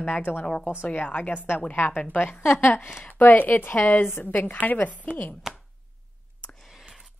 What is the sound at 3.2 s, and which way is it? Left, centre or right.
Speech, left.